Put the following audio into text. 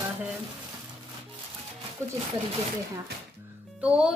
है, कुछ इस तरीके से है। तो।